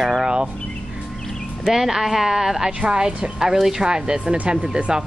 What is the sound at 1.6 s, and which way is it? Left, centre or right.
Speech, centre.